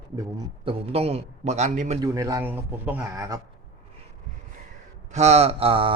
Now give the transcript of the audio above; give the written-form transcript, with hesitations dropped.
เดี๋ยวผมแต่ผมต้องบางอันนี้มันอยู่ในรังครับผมต้องหาครับ ถ้า